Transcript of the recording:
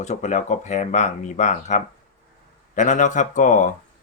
ชกไปแล้วก็แพ้บ้างมีบ้างครับ ดังนั้นแล้วครับก็